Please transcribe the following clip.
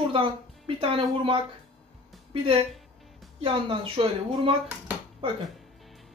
Buradan bir tane vurmak, bir de yandan şöyle vurmak. Bakın.